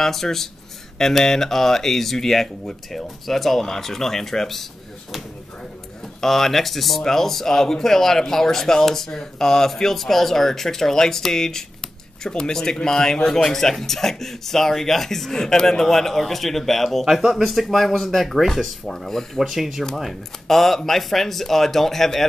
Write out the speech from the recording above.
Monsters, and then a Zoodiac Whiptail. So that's all the monsters, no hand traps. Next is spells. We play a lot of power spells. Field spells are Trickstar Light Stage, Triple Mystic Mine. We're going second deck. Sorry, guys. And then the one Orchestrated Babel. I thought Mystic Mine wasn't that great this format. What changed your mind? My friends don't have